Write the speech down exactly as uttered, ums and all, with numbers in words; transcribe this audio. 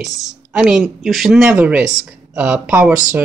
I mean, you should never risk a power surge.